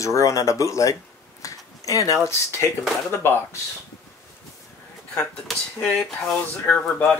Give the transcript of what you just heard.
Real, not a bootleg. And now let's take them out of the box. Cut the tape. How's everybody?